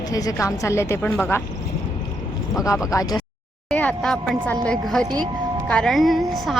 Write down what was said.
इथे जे काम चाललंय ते पण बघा बघा बघा. जस्ट आता आपण चाललोय घरी, कारण 6.